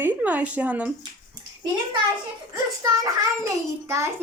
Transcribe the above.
Değil mi Ayşe Hanım? Benim de Ayşe 3 tane halle gitti Ayşe.